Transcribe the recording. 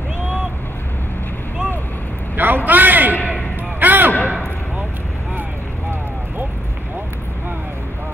Chào tay. Cao. 1 2 3 4 1 2 3.